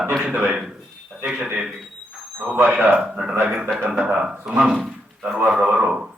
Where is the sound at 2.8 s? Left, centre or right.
Right.